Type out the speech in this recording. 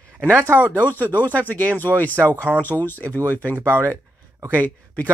And that's how those types of games really sell consoles, if you really think about it. Okay, because